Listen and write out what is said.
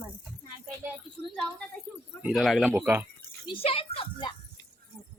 नाही, पहिले तिकडून जाऊ ना तशी उतरून. तिला लागला भोका. विषयच संपला.